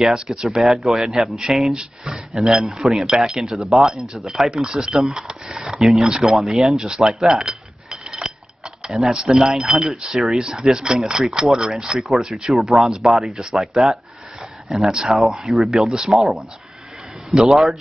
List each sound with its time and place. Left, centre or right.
0.0 s speech: centre
3.8 s speech: centre
4.5 s speech: centre
6.3 s speech: centre
7.3 s a sound: centre
8.9 s speech: centre
15.4 s speech: centre
17.3 s a man's voice: centre